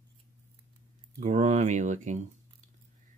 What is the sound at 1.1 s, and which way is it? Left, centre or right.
Speech, right.